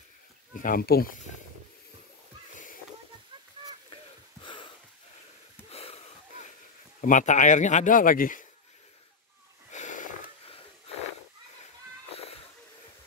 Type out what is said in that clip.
Di kampung. Mata airnya ada lagi.